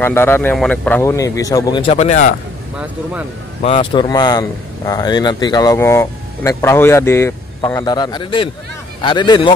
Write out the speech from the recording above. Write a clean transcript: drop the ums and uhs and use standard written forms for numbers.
Pangandaran yang mau naik perahu nih, bisa hubungin siapa nih, A? Mas Turman. Mas Turman. Nah, ini nanti kalau mau naik perahu ya di Pangandaran. Adidin, Adidin mau